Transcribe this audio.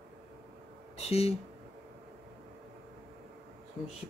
T 30.